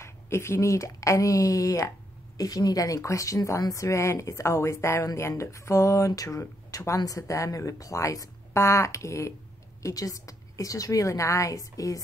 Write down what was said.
If you need any questions answering, it's always there on the end of the phone to answer them. He replies back. It's just really nice.